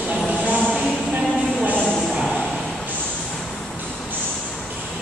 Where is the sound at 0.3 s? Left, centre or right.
Right.